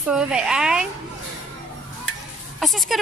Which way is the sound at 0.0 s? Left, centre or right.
Centre.